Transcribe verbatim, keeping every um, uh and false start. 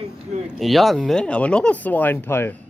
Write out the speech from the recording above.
Glück. Ja, ne, aber noch so ein Teil.